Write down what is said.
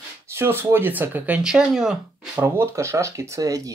Все сводится к окончанию, проводка шашки c1.